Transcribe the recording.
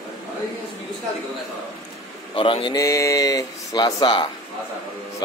Seminggu sekali kalau nggak salah. Orang ini Selasa.